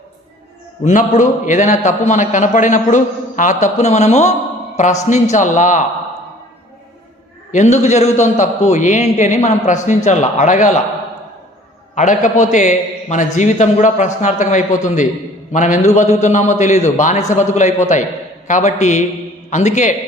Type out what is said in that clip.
ఉన్నప్పుడు ఏదైనా తప్పు మనకు కనపడినప్పుడు ఆ తప్పును మనము ప్రశ్నించాలా. ఎందుకు జరుగుతుంది తప్పు ఏంటి అని మనం ప్రశ్నించాలా, అడగాల. అడగకపోతే మన జీవితం కూడా ప్రశ్నార్థకం అయిపోతుంది. మనం ఎందుకు బతుకుతున్నామో తెలియదు, బానిస బతుకులు అయిపోతాయి. కాబట్టి అందుకే.